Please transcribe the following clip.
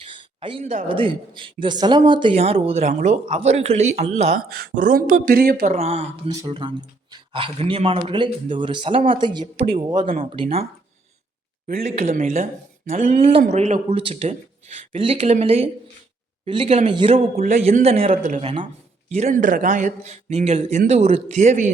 ஐந்தாவது, இந்த ஸலவாத்தை யார் ஓதுறாங்களோ அவர்களை அல்லாஹ் ரொம்ப பிரியப்படுறான் அப்படின்னு சொல்கிறாங்க. ஆக கண்ணியமானவர்களே, இந்த ஒரு ஸலவாத்தை எப்படி ஓதணும் அப்படின்னா, வெள்ளிக்கிழமையில் நல்ல முறையில் குளிச்சுட்டு வெள்ளிக்கிழமை இரவுக்குள்ளே எந்த நேரத்தில் வேணால் 2 ரகாயத் நீங்கள் எந்த ஒரு தேவையை